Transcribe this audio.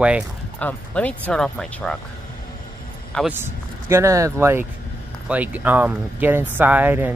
Way, let me turn off my truck. I was gonna get inside and